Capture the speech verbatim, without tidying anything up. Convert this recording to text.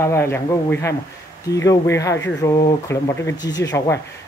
带来两个危害嘛。第一个危害是说可能把这个机器烧坏。